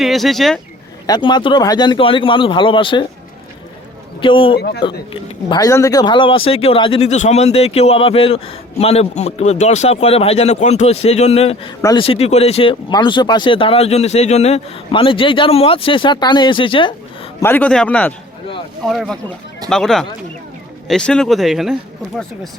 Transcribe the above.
এসেছে একমাত্র ভাইজানকে অনেক মানুষ ভালোবাসে, কেউ ভাইজানদেরকে ভালোবাসে, কেউ রাজনীতি সম্বন্ধে, কেউ আবার ফের মানে জলসা করে ভাইজানের কণ্ঠ, সেই জন্যে নলেজ সিটি করেছে মানুষের পাশে দাঁড়ার জন্য, সেই জন্যে মানে যেই যার মত সে স্যার টানে এসেছে। বাড়ি কোথায় আপনার? বাঁকুড়া। এসেছেন কোথায় এখানে?